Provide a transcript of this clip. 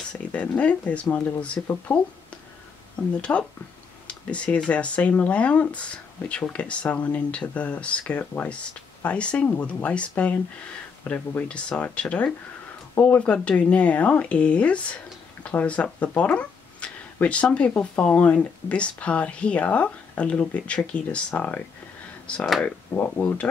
See then there's my little zipper pull on the top. This here's our seam allowance, which will get sewn into the skirt waist facing or the waistband, whatever we decide to do. All we've got to do now is close up the bottom, which some people find this part here a little bit tricky to sew. So what we'll do